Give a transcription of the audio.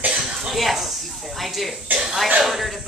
Yes, I do. I ordered a